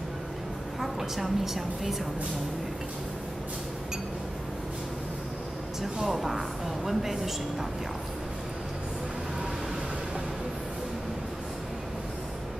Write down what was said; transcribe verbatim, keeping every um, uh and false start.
花果香、蜜香非常的浓郁。之后把呃温杯的水倒掉。